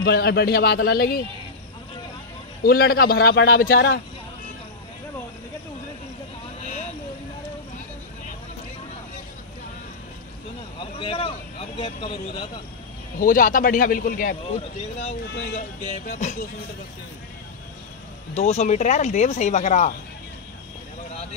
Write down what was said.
बढ़िया बात ना लगी। वो लड़का भरा पड़ा बेचारा। अब गैप कवर हो जाता। हो जाता बढ़िया बिल्कुल गैप। देख रहा ऊपर गैप है 200 मीटर बचे। 200 मीटर यार देव सही बकरा।